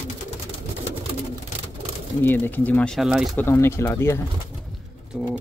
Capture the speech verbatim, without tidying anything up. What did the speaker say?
ये देखें जी माशाल्लाह, इसको तो हमने खिला दिया है। तो।